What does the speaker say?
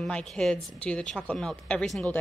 My kids do the chocolate milk every single day.